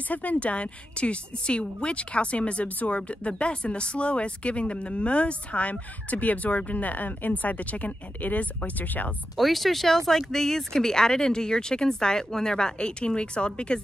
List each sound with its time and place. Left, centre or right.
0.1 s a woman's voice: left
9.4 s speech: centre; by 13.7 s left